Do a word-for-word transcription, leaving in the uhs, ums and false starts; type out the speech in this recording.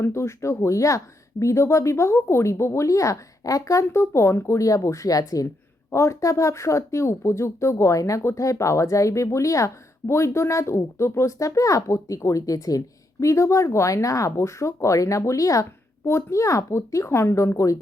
সন্তুষ্ট হইয়া বিধবা বিবাহ করিব বলিয়া একান্ত পণ করিয়া বসিয়াছেন। অর্থাভাব সত্ত্বেও উপযুক্ত গয়না কোথায় পাওয়া যাইবে বলিয়া বৈদ্যনাথ উক্ত প্রস্তাবে আপত্তি করিতেছেন। বিধবার গয়না আবশ্যক করে না বলিয়া পত্নী আপত্তি খণ্ডন করিতে।